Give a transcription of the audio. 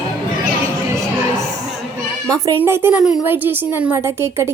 మా ఫ్రెండ్ అయితే నన్ను ఇన్వైట్ చేసింది అనమాట కేక్ కటింగ్.